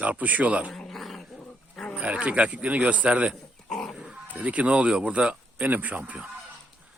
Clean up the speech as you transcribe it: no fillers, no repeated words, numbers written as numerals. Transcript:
Çarpışıyorlar. Erkek erkekliğini gösterdi. Dedi ki ne oluyor burada, benim şampiyon.